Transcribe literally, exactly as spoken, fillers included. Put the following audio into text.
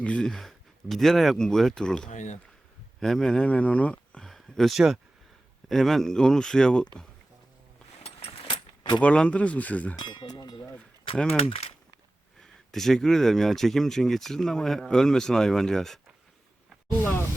Güzel- Gider ayak mı bu Ertuğrul? Aynen. Hemen hemen onu Özçağ, hemen onu suya bu. Toparlandınız mı siz de? Toparlandık abi. Hemen. Teşekkür ederim yani çekim için geçirdin ama ölmesin hayvancağız. Allah.